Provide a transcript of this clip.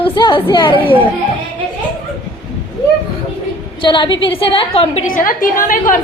उसे हंसी आ रही है. चलो, अभी फिर से ना कंपटीशन है, तीनों में.